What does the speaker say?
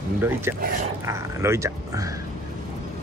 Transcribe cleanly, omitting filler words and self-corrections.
ロイちゃん、あ、ロイちゃん。